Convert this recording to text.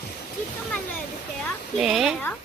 귓속말로 해주세요. 네.